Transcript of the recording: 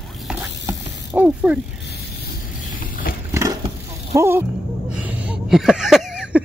Oh, Freddy. Oh.